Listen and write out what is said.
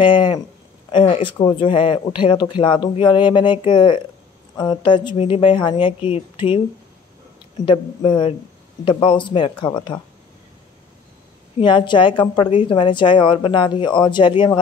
मैं इसको जो है उठेगा तो खिला दूँगी। और ये मैंने एक तजमीली बयानिया की थी डब्बा उसमें रखा हुआ था। यहाँ चाय कम पड़ गई तो मैंने चाय और बना ली और जेलियाँ।